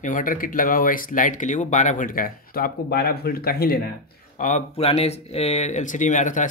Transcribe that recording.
Inverter kit लगा हुआ है इस लाइट के लिए वो 12 वोल्ट का है, तो आपको 12 वोल्ट का ही लेना है। और पुराने LCD में आता था।